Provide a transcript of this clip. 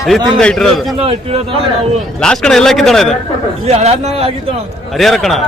ಪ್ರೀತಿಯಿಂದ ಇಟ್ಟಿರೋದು. ಲಾಸ್ಟ್ ಕಣ ಎಲ್ಲ ಹಾಕಿದ್ದಣ ಇದು? ಇಲ್ಲಿ ಹಳಾದ್ನಾಗ ಆಗಿತ್ತು. ಹರಿಹರ ಕಣ.